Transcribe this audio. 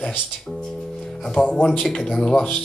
Best. I bought one ticket and I lost.